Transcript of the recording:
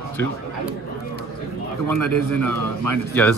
Two. The one that is in minus. Yeah, this